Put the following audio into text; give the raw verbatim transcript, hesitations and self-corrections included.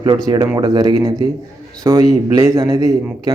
Upload చేయడం కూడా జరిగినది. సో ఈ బ్లేజ్ అనేది ముఖ్యంగా.